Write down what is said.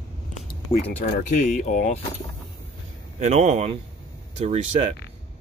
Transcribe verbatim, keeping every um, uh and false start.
We can turn our key off and on to reset.